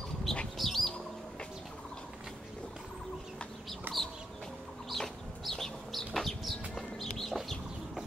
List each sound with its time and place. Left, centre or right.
0.6 s bird: centre
3.9 s chicken: right
4.8 s chicken: centre